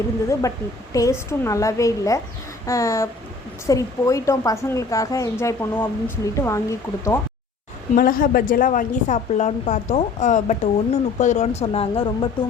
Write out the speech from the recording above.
இருந்தது. பட் டேஸ்ட்டும் நல்லாவே இல்லை. சரி போயிட்டோம், பசங்களுக்காக என்ஜாய் பண்ணுவோம் அப்படின்னு சொல்லிட்டு வாங்கி கொடுத்தோம். மிளகா பஜ்ஜெல்லாம் வாங்கி சாப்பிட்லான்னு பார்த்தோம். பட் ஒன்று 30 ரூபான்னு சொன்னாங்க. ரொம்ப டூ.